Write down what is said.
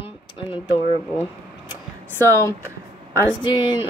And adorable. So I was doing